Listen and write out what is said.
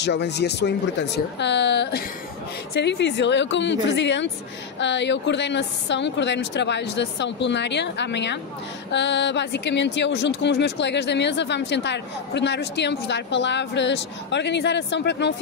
Jovens e a sua importância? Isso é difícil. Eu, como presidente, eu coordeno a sessão, coordeno os trabalhos da sessão plenária amanhã. Basicamente, eu, junto com os meus colegas da mesa, vamos tentar coordenar os tempos, dar palavras, organizar a sessão para que não